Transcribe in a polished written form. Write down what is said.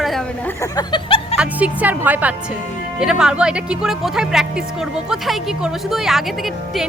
যাবে না। আজ শিখছে আর ভয় পাচ্ছে, এটা পারবো, এটা কি করে, কোথায় প্র্যাকটিস করব, কোথায় কি করব, শুধু ওই আগে থেকে।